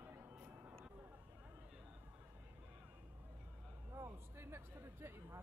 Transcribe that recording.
No, stay next to the jetty, man.